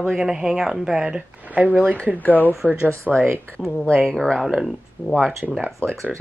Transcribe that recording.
Probably gonna hang out in bed. I really could go for just like laying around and watching Netflix or